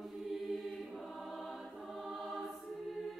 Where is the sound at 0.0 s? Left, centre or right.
Centre.